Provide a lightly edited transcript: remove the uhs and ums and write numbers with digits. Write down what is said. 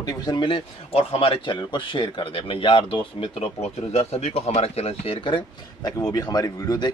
Notification मिले और हमारे चैनल को शेयर कर दें अपने यार दोस्त मित्रों पड़ोसी रिश्तेदार सभी को हमारा चैनल शेयर करें ताकि वो भी हमारी वीडियो देखें।